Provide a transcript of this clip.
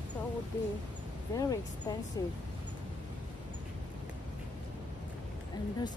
That would be very expensive. And there's